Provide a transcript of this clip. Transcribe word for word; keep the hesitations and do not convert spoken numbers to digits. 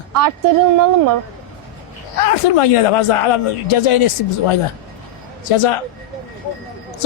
Arttırılmalı mı? Artırma yine de fazla. Adam cezayı nesin bu ayda. Ceza.